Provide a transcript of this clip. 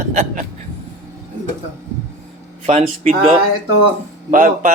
Ano ba to? Fan speed do. Ah, ito.